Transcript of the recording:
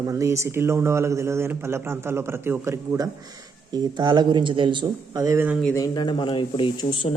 మంది ఈ సిటీల్లో ఉండే వాళ్ళకి తెలియదు, కానీ పల్లె ప్రాంతాల్లో ప్రతి ఒక్కరికి కూడా ఈ తాళ గురించి తెలుసు. అదేవిధంగా ఇదేంటంటే మనం ఇప్పుడు ఈ చూస్తున్న.